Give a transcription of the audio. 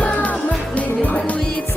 Мама хвилюється.